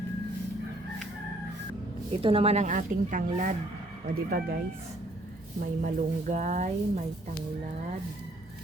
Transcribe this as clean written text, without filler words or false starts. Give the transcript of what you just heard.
Ito naman ang ating tanglad. O, di ba guys? May malunggay, may tanglad.